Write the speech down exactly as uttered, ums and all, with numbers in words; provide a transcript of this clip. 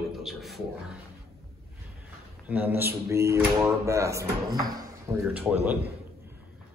What those are for. And then this would be your bathroom or your toilet.